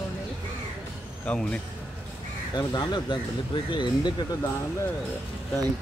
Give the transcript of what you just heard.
කමුනේ. දැන් දාන්න, දැන් ලෙටර් එකේ එන්ඩ් එකට දාන්න. Thank.